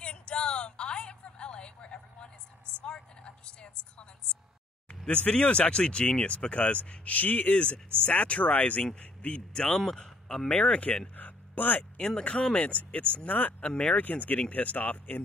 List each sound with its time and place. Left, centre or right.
0.0 s a sound: left
5.0 s speech: left
7.5 s a man's voice: left
10.7 s speech: left
11.1 s a sound: left
12.0 s speech: centre
12.7 s speech: left
13.6 s speech: left
14.0 s speech: left